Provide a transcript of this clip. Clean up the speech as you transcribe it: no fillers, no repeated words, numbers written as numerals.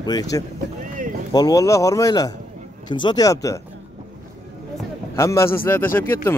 Qo'yingchi. Polvonlar hormanglar. Kim sotyapti? Hammasini sizlarga tashlab ketdimi?